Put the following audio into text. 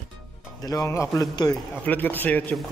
Dalawang upload to eh. Upload ko to sa YouTube.